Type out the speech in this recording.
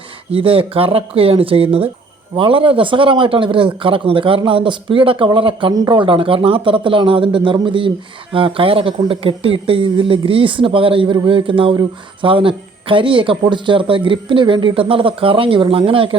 ഇത് കറക്കുകയാണ് ചെയ്യുന്നത്. വളരെ രസകരമായിട്ടാണ് ഇവർ കറക്കുന്നത്. കാരണം അതിന്റെ സ്പീഡൊക്കെ വളരെ കൺട്രോൾഡാണ്. കാരണം ആ തരത്തിലാണ് അതിന്റെ നിർമ്മിതിയും കയറൊക്കെ കൊണ്ട് കെട്ടിയിട്ട് ഇതിൽ ഗ്രീസിന് പകരം ഇവർ ഉപയോഗിക്കുന്ന ഒരു സാധനം കരിയൊക്കെ പൊടിച്ച് ചേർത്ത് ഗ്രിപ്പിന് വേണ്ടിയിട്ട് എന്നാലത് കറങ്ങി വരണം. അങ്ങനെയൊക്കെ.